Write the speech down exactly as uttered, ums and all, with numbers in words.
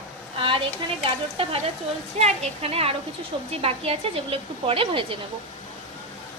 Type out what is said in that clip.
আর এখানে গাজরটা ভাজা চলছে, আর এখানে আরও কিছু সবজি বাকি আছে যেগুলো একটু পরে ভেজে নেব।